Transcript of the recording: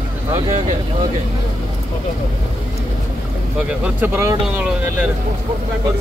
Okay okay okay okay, കുറച്ച് പുറകോട്ട് വന്നോളൂ എല്ലാവരും.